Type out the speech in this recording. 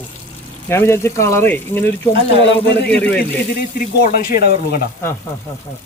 ഞാൻ വിചാരിച്ച കളറേ ഇങ്ങനെ ഒരു ചുവപ്പ് കളർ പോലെ കയറി വരില്ലേ? ഇതിന് ഇത്തിരി ഗോൾഡൻ ഷെയ്ഡാ വരുള്ളൂ കണ്ടാ. ആ ആ ആ ആ.